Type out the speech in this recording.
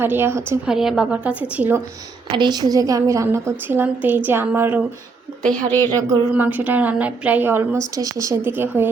ফারিয়া হচ্ছে ফারিয়ার বাবার কাছে ছিল, আর এই সুযোগে আমি রান্না করছিলাম। তো এই যে আমার তেহারির গরুর মাংসটা রান্না প্রায় অলমোস্ট শেষের দিকে হয়ে।